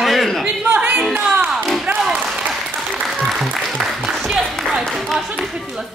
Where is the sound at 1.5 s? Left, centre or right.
Centre.